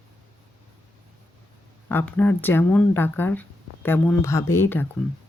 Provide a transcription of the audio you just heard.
আপনার যেমন ডাকার তেমনভাবেই ডাকুন।